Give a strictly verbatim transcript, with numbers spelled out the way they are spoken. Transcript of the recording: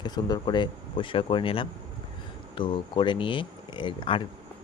সুন্দর করে পরিষ্কার করে নিলাম। তো করে নিয়ে আর।